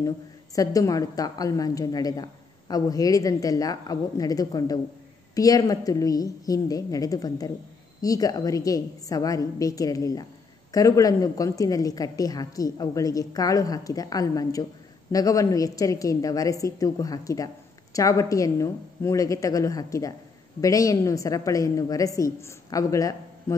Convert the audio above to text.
ಸದ್ದು ಮಾಡುತ್ತಾ ಅಲ್ಮಾಂಜೊ ನಡೆದ. ಅವು ಹೇಳಿದಂತೆಲ್ಲ ಅವು ನಡೆದುಕೊಂಡವು. ಪಿಯರ್ ಮತ್ತು ಲೂಯಿ ಹಿಂದೆ ನಡೆದು ಬಂದರು. ಈಗ ಅವರಿಗೆ ಸವಾರಿ ಬೇಕಿರಲಿಲ್ಲ. ಕರುಗಳನ್ನು ಗೊಂತಿನಲ್ಲಿ ಕಟ್ಟಿಹಾಕಿ ಅವುಗಳಿಗೆ ಕಾಳು ಹಾಕಿದ ಅಲ್ಮಾಂಜೊ. ನೊಗವನ್ನು ಎಚ್ಚರಿಕೆಯಿಂದ ಒರೆಸಿ ತೂಗು ಹಾಕಿದ. ಚಾವಟಿಯನ್ನು ಮೂಳೆಗೆ ತಗಲು ಹಾಕಿದ. ಬೆಣೆಯನ್ನು ಸರಪಳಿಯನ್ನು ಒರೆಸಿ ಅವುಗಳ.